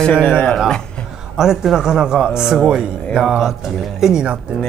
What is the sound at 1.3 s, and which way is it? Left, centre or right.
A man's voice, centre.